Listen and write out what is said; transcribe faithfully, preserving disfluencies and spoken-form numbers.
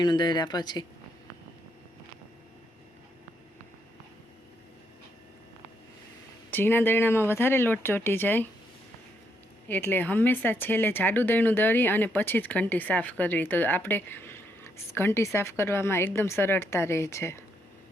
દળ્યા પછી ઝીણા દળણામાં વધારે લોટ ચોંટી જાય, એટલે હંમેશા છેલ્લે જાડું દળણું દળી અને પછી જ ઘંટી સાફ કરવી, તો આપણે ઘંટી સાફ કરવામાં એકદમ સરળતા રહે છે.